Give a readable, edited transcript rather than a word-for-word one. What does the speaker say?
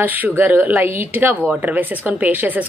Sugar, లైట్గా water వేసేసుకొని paste చేసేసుకొని.